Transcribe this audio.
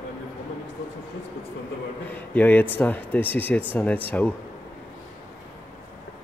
Ja, jetzt da, das ist jetzt da nicht so.